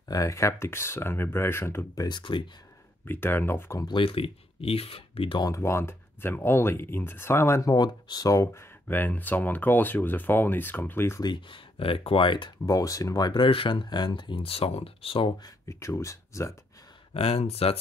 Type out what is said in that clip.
haptics and vibration to basically be turned off completely if we don't want them, only in the silent mode. So when someone calls you, the phone is completely quiet, both in vibration and in sound. So we choose that. And that's